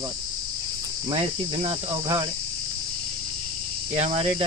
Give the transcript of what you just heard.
मैं सिद्धनाथ अवघड़, ये हमारे।